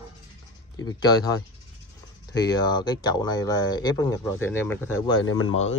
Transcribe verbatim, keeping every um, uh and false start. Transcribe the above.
Chỉ việc chơi thôi. Thì uh, cái chậu này là ép ở Nhật rồi thì anh em mình có thể về anh em mình mở.